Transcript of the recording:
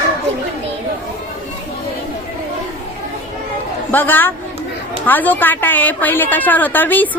बघा, हा जो काटा आहे पहिले कशावर होता? 20.